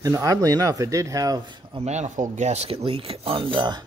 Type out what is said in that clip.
And oddly enough, it did have a manifold gasket leak on the